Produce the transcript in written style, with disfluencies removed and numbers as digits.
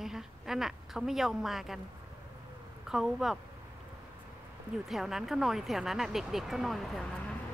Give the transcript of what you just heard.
คะนั่นน่ะเขาไม่ยอมมากัน เขาแบบ อยู่แถวนั้นเขานอนอยู่แถวนั้นน่ะ เด็กๆก็นอนอยู่แถวนั้นนะ